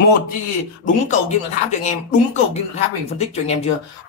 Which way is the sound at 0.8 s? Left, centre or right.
Centre.